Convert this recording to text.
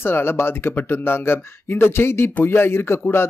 பாதிக்கப்பட்டிருந்தாங்க. இந்த செய்தி பொய்யா இருக்கக்கூடாது.